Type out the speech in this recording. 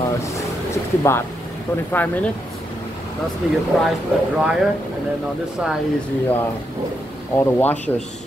60 baht, 25 minutes. That's the price for the dryer. And then on this side is the all the washers.